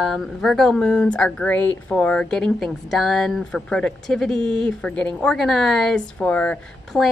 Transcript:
Virgo moons are great for getting things done, for productivity, for getting organized, for planning.